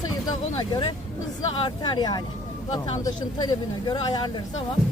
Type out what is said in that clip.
Sayı da ona göre hızla artar yani. Vatandaşın talebine göre ayarlarız ama.